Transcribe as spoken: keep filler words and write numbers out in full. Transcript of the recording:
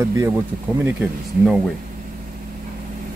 Be able to communicate. There's no way.